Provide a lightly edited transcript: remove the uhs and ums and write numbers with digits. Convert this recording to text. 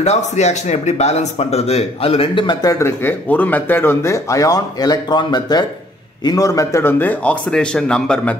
Redox reaction எப்படி balance பண்றது? அதுல ரெண்டு மெத்தட் இருக்கு. ஒரு மெத்தட் வந்து ion electron method, இன்னொரு மெத்தட் வந்து oxidation number method.